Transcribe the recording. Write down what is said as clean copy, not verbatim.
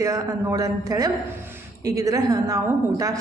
ನೋಡಂಥೇಳಿ. ಈಗಿದ್ರೆ ನಾವು ಊಟ.